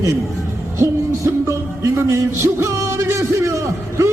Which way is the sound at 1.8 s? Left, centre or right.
Right.